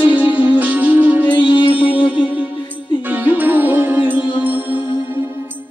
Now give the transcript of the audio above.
故事唯一不变的永远。